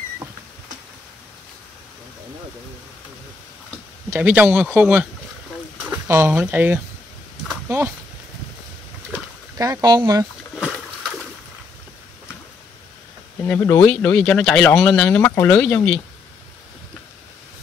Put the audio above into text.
Chạy phía trong khôn à. Ờ, nó chạy. Đó. Cá con mà. Nên phải đuổi gì cho nó chạy loạn lên, nó mắc vào lưới chứ không gì.